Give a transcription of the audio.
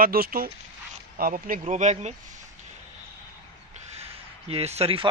दोस्तों आप अपने ग्रो बैग में ये शरीफा